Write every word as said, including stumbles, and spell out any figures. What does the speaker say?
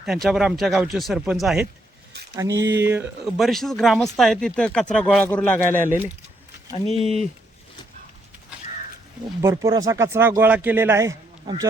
त्यांच्यावर आमच्या गावचे सरपंच आहेत आणि बरेचसेच ग्रामस्थ आहेत इथं कचरा गोळा करू लागायला आलेले आणि भरपूर असा कचरा गोळा केलेला आहे आमच्या.